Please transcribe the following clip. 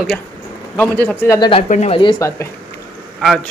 हो गया। और मुझे सबसे ज़्यादा डांट पड़ने वाली है इस बात पे आज।